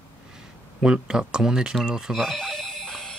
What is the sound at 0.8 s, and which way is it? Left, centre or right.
Speech, centre.